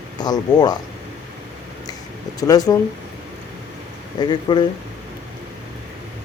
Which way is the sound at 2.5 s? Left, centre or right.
Centre.